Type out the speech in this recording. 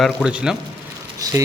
করেছিলাম, সেই।